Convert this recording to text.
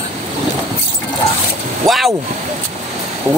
Wow.